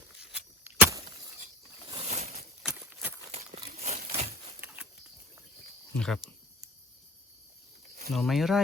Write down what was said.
นะครับ หน่อไม้ไร่